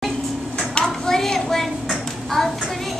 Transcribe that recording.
I'll put it.